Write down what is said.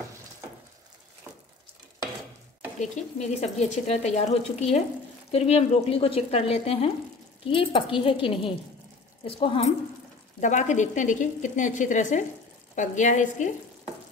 देखिए मेरी सब्ज़ी अच्छी तरह तैयार हो चुकी है। फिर भी हम ब्रोकली को चेक कर लेते हैं कि ये पकी है कि नहीं। इसको हम दबा के देखते हैं। देखिए कितने अच्छी तरह से पक गया है इसके।